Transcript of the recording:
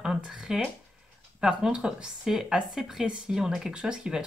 Un trait. Par contre, c'est assez précis. On a quelque chose qui va être